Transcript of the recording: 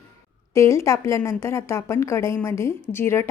तेल तापल्यानंतर आता आपण कढईमध्ये जिरं.